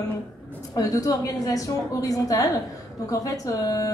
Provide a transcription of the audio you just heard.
d'auto-organisation horizontale. Donc en fait,